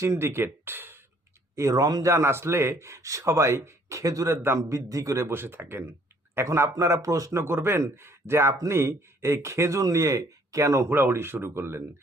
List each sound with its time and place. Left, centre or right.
0.0 s speech: right
1.5 s a man's voice: right
7.4 s a man's voice: right